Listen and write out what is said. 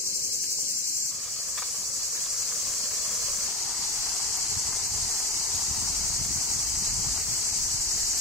(no speech)